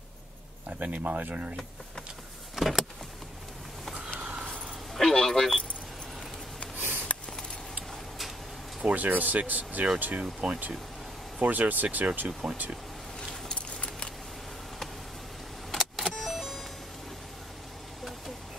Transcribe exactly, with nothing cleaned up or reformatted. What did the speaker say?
I have ending mileage when you're ready. four zero six zero two point two. four zero six zero two point two.